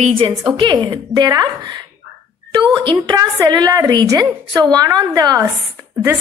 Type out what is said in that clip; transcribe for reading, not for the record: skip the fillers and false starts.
Regions. Okay, there are two intracellular regions. So one on this